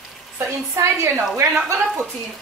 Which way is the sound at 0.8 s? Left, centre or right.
Right.